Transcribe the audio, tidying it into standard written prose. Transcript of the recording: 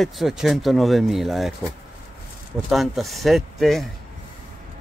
Prezzo 109.000, ecco, 87.